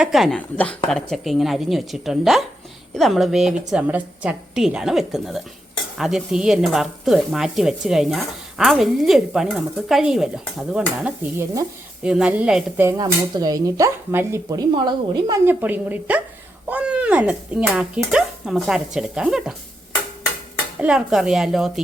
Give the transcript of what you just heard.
വെക്കാനാണ്. ഇതാ കടച്ചക്ക ഇങ്ങനെ അരിഞ്ഞു വെച്ചിട്ടുണ്ട്. ഇത് നമ്മൾ വേവിച്ച് നമ്മുടെ ചട്ടിയിലാണ് വെക്കുന്നത്. ആദ്യം തീയലിന് വറുത്ത് മാറ്റി വെച്ച് കഴിഞ്ഞാൽ ആ വലിയൊരു പണി നമുക്ക് കഴിയുമല്ലോ. അതുകൊണ്ടാണ് തീയലിന് നല്ലതായിട്ട് തേങ്ങ മൂത്ത് കഴിഞ്ഞിട്ട് മല്ലിപ്പൊടി, മുളക് പൊടി, മഞ്ഞപ്പൊടിയും കൂടി ഇട്ട് ഒന്നെ ഇങ്ങനെ ആക്കിയിട്ട് നമുക്ക് അരച്ചെടുക്കാം കേട്ടോ. എല്ലാവർക്കും അറിയാമല്ലോ.